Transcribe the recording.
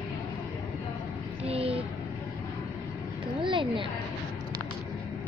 Ê, cố lên nè.